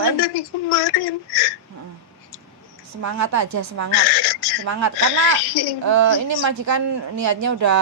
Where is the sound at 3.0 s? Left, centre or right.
Right.